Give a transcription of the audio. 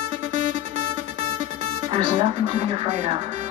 There's nothing to be afraid of.